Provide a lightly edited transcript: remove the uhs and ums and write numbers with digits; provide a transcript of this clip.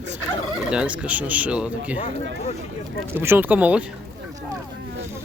Радянська шиншила такі. І по чому така молодь?